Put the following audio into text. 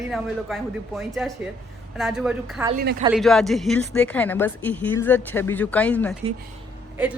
અમે લોકો અહીં સુધી પહોંચ્યા છીએ અને આજુબાજુ ખાલી ને ખાલી. જો આ જે હિલ્સ દેખાય ને, બસ એ હિલ્સ જ છે, બીજું કંઈ જ નથી. એટલે.